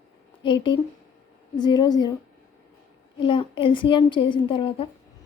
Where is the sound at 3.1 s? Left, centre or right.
Centre.